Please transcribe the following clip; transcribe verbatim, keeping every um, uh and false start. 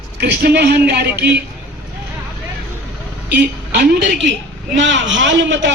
కృష్ణమోహన్ గారికి, ఈ అందరికీ మా హాలుమత.